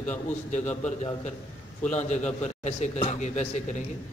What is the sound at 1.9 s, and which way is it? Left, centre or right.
Speech, left.